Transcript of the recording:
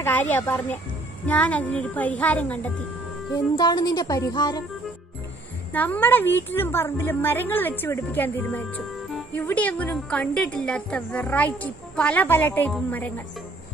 കാര്യാ പറഞ്ഞ. ഞാൻ അതിനൊരു പരിഹാരം കണ്ടെത്തി. എന്താണ് നിന്റെ പരിഹാരം? നമ്മുടെ വീട്ടിലും പറമ്പിലും മരങ്ങൾ വെച്ച് പിടിപ്പിക്കാൻ തീരുമാനിച്ചു. ഇവിടെ എങ്ങും കണ്ടിട്ടില്ലാത്ത വെറൈറ്റി പല പല ടൈപ്പ് മരങ്ങൾ.